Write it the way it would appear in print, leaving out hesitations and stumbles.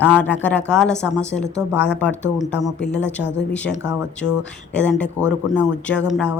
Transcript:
రకరకాల సమస్యలతో బాధపడుతూ ఉంటాము. పిల్లల చదువు విషయం కావచ్చు, లేదంటే కోరుకున్న ఉద్యోగం రావాలి.